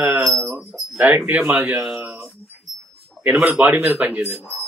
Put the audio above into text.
Direct గా మన Animal body మీద పనిచేయదండి.